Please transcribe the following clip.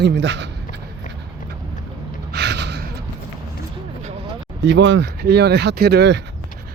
입니다. 이번 1년의 사태를.